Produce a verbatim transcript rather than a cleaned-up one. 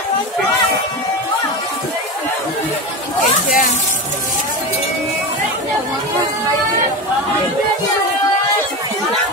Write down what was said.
Keisha.